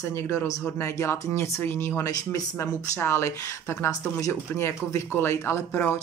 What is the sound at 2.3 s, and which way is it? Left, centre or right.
Speech, left.